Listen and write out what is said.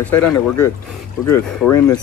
Stay down there. We're good. We're good. We're in this.